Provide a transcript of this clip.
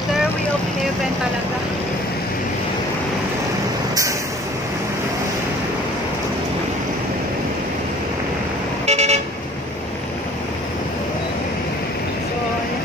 Stairway of Heaven talaga. So, ayan.